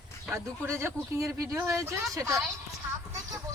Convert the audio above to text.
আর দুপুরে যে কুকিংয়ের ভিডিও হয়েছে সেটা।